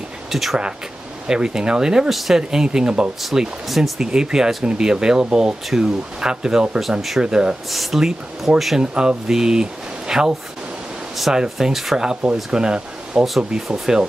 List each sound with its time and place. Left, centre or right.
0.3 s speech: centre
1.2 s speech: centre
3.2 s speech: centre
4.0 s speech: centre
6.8 s speech: centre
7.2 s speech: centre
7.7 s speech: centre
11.4 s speech: centre